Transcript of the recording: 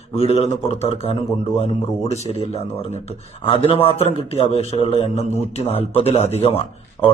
വീടുകളിൽ നിന്ന് പുറത്തിറക്കാനും കൊണ്ടുപോകാനും റോഡ് ശരിയല്ല എന്ന് പറഞ്ഞിട്ട് അതിന് മാത്രം കിട്ടിയ അപേക്ഷകളുടെ എണ്ണം 140-ലധികമാണ്.